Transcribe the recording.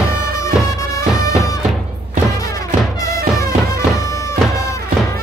(no speech)